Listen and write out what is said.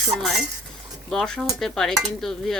সময় বর্ষা হতে পারে, কিন্তু।